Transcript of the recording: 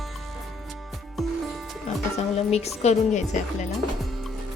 आता चांगलं मिक्स करून घ्यायचं आहे आपल्याला.